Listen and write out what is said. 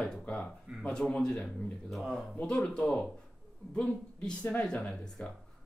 とか、まあ、縄文時代もいいんだけど、戻ると分離してないじゃないですか。